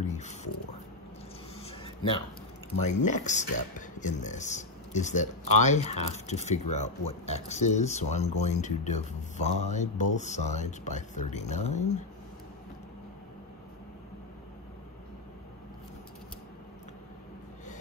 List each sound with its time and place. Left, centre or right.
0.0 s music: centre
1.6 s a sound: centre
2.8 s speech: left